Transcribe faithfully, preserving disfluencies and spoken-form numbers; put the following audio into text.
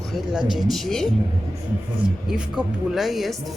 Dla dzieci. I w kopule jest.